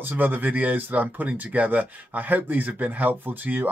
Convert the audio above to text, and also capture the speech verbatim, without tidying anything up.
Lots of other videos that I'm putting together. I hope these have been helpful to you.